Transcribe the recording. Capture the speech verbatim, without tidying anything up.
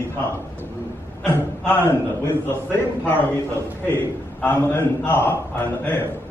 Time. And with the same parameters K, M, N, R, and F.